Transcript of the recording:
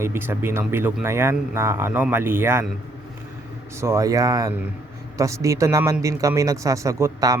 Ibig sabihin ng bilog na yan na ano, mali yan. So ayan. Tapos dito naman din kami nagsasagot, tama.